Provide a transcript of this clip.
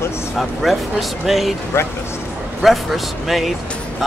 A breakfast made. Breakfast. Breakfast made.